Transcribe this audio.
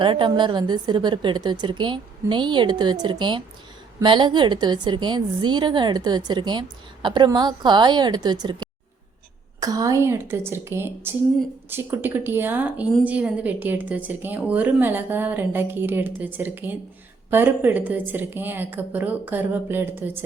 அரை டம்ளர் வந்து சிறுபருப்பு எடுத்து வச்சுருக்கேன். நெய் எடுத்து வச்சுருக்கேன். மிளகு எடுத்து வச்சுருக்கேன். ஜீரகம் எடுத்து வச்சுருக்கேன். அப்புறமா காயம் எடுத்து வச்சுருக்கேன். குட்டி குட்டியாக இஞ்சி வந்து வெட்டி எடுத்து வச்சுருக்கேன். ஒரு மிளகா ரெண்டாக கீரை எடுத்து வச்சுருக்கேன். பருப்பு எடுத்து வச்சுருக்கேன். அதுக்கப்புறம் கருவேப்பிலை எடுத்து வச்சுருக்கேன்.